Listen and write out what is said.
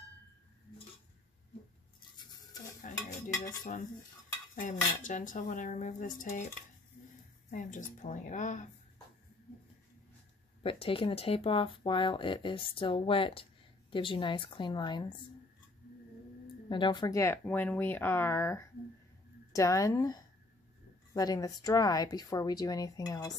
Back on here to do this one. I am not gentle when I remove this tape. I am just pulling it off. But taking the tape off while it is still wet gives you nice clean lines. Now don't forget, when we are done letting this dry before we do anything else,